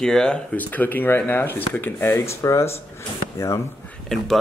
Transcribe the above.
Kira, who's cooking right now. She's cooking eggs for us. Yum. And